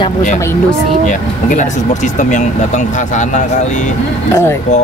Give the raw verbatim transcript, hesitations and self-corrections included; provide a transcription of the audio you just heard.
Campur sama Indo sih. Ya, mungkin ada support system yang datang ke sana kali, Eh, support.